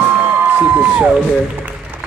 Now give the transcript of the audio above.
Secret show here.